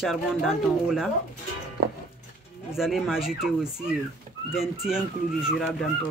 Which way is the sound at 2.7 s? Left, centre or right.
Centre.